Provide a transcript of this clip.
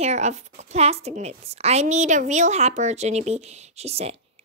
Pair of plastic mitts. "I need a real helper, Junie B," she said.